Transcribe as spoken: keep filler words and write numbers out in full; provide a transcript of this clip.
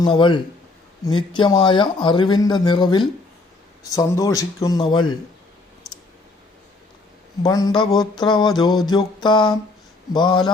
നിത്യമായ അറിവിന്റെ നിറവിൽ സന്തോഷിക്കുന്നവൾ. ഭണ്ഡപുത്രവധോദ്യുക്ത ബാല.